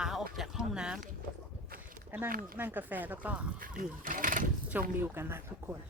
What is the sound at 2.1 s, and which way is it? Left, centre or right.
Speech, right.